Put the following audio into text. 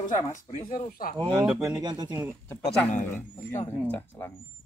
Rusak, Mas. Beri. Terus rusak. Oh. Ngandhepe niki enten sing cepet Pecah. Ngono. Ini yang pecah selang.